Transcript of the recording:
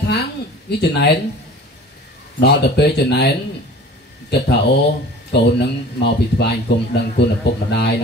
ខាងវាចំណែនដល់ទៅពេលចំណែនគិតថាអូកូននឹងមកពីថ្វាយគុំដឹងគុណឪពុកម្ដាយ។